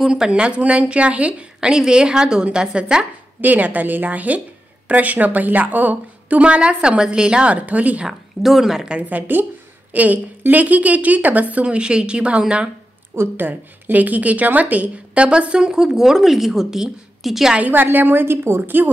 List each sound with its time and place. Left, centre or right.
0.1 s a woman's voice: centre
3.3 s a woman's voice: right
8.1 s a woman's voice: centre
9.1 s a woman's voice: right
11.6 s a woman's voice: centre
13.4 s a woman's voice: right; by 17.6 s centre
17.6 s a woman's voice: right
18.6 s a woman's voice: right